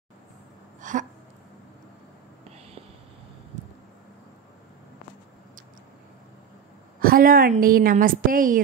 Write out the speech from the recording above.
Hello అండి, నమస్తే.